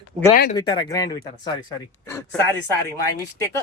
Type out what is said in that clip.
Grand Vitara, Grand Vitara, sorry, sorry, sorry, sorry, my mistake.